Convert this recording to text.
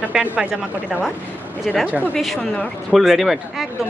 Pant পায়জামা করে দেওয়া, এই যে দেখো খুবই সুন্দর, ফুল রেডিমেড, একদম।